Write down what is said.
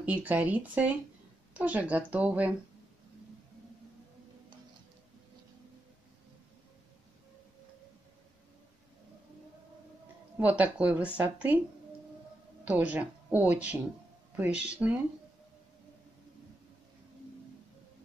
И корицей тоже готовы. Вот такой высоты, тоже очень пышные.